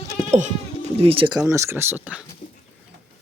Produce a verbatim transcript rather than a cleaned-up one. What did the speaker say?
О, подивіться, яка у нас красота.